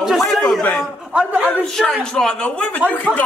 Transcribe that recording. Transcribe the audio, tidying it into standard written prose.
Just weather, Ben. I You change like the weather. You can go.